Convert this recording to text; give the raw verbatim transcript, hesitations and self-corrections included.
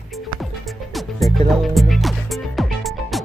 De este lado.